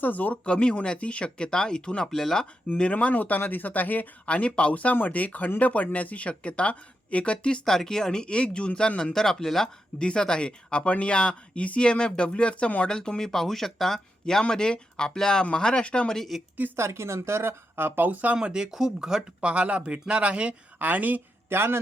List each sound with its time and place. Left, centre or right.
0.0 s speech: left
0.4 s speech: left
2.6 s speech: left
4.3 s speech: left
7.6 s speech: centre
9.1 s speech: centre
10.0 s speech: centre
13.0 s speech: centre
16.1 s speech: centre
16.7 s speech: right
18.3 s speech: centre
19.4 s speech: right
20.7 s a woman's voice: right
21.5 s a man's voice: right